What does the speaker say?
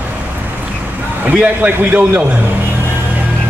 And we act like we don't know him.